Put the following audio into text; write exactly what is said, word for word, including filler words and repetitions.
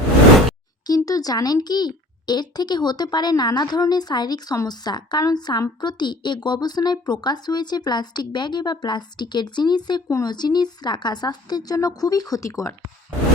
কিন্তু জানেন কি, এর থেকে হতে পারে নানা ধরনের শারীরিক সমস্যা। কারণ সম্প্রতি এক গবেষণায় প্রকাশ হয়েছে, প্লাস্টিক ব্যাগে বা প্লাস্টিকের জিনিসে কোনো জিনিস রাখা স্বাস্থ্যের জন্য খুবই ক্ষতিকর।